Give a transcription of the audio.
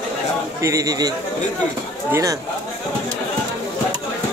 Pipi, pipi. Dina.